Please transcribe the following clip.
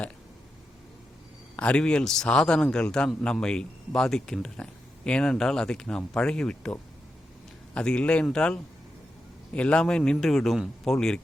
அறிவியல் சாதனங்கள் தான் நம்மை பாதிக்கின்றன. ஏனென்றால் அதுக்கு நாம் பழகிவிட்டோம். அது இல்லை என்றால் எல்லாமே நின்றுவிடும் போல்.